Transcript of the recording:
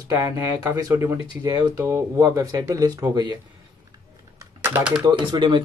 Stand है, काफ़ी छोटी मोटी चीज़ें है, तो वो अब वेबसाइट पर लिस्ट हो गई है। बाकी तो इस वीडियो में।